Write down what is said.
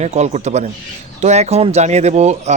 Call করতে পারেন। তো এখন জানিয়ে দেব।